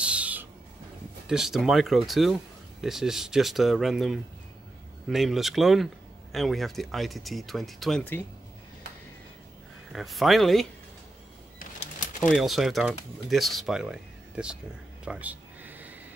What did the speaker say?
This is the Micro 2. This is just a random nameless clone. And we have the ITT 2020. And finally, oh, we also have our discs, by the way, disc drives.